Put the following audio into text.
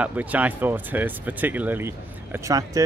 which I thought is particularly attractive.